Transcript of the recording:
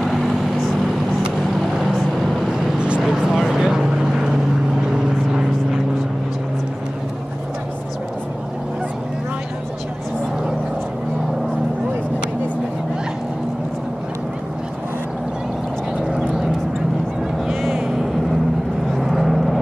Spitfire again. Right over Chelsea.